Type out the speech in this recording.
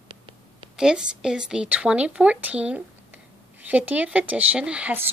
This is the 2014 50th edition.